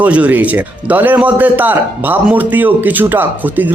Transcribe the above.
জড়িয়েছে। দলের মধ্যে তার ভাবমূর্তিও কিছুটা ক্ষতিগ্রস্ত।